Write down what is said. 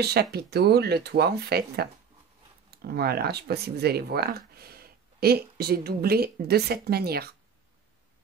Chapiteau, le toit en fait. Voilà, je ne sais pas si vous allez voir. Et j'ai doublé de cette manière.